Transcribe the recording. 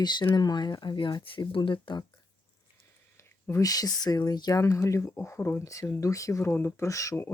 Більше немає авіації, буде так. Вищі сили, янголів, охоронців, духів роду, прошу.